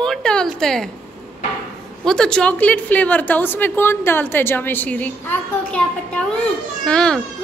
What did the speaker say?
कौन डालता है? वो तो चॉकलेट फ्लेवर था, उसमें कौन डालता है जामे शीरी? आपको क्या बताऊं? हाँ।